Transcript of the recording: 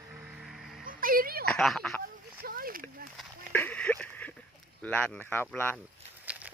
ตีนี่หว่า ลั่นครับลั่น